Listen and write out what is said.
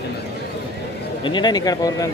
ఎన్ని ఉన్నాయి ఇక్కడ పవర్ బ్యాంక్?